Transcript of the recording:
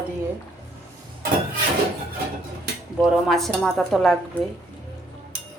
দিয়ে বড় মাছের মাথা তো লাগবে।